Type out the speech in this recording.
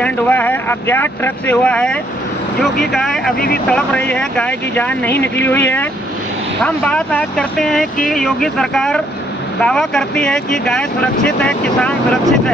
हुआ है, अज्ञात ट्रक से हुआ है, जो कि गाय अभी भी तड़प रही है, गाय की जान नहीं निकली हुई है। हम बात आज करते हैं कि योगी सरकार दावा करती है कि गाय सुरक्षित है, किसान सुरक्षित है।